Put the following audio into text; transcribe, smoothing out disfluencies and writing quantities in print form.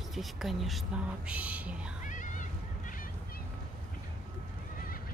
Здесь, конечно, вообще.